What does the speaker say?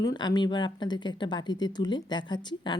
আমি এবার আপনাদেরকে একটা বাটিতে তুলে দেখাচ্ছি।